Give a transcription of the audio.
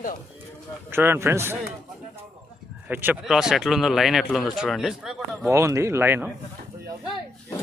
చూడండి friends, HF cross ఎట్లుందో, line ఎట్లుందో చూడండి, బాగుంది లైన్.